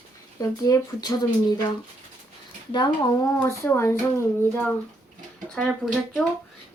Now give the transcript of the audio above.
여기에 붙여둡니다. 그 다음 어몽어스 완성입니다. 잘 보셨죠?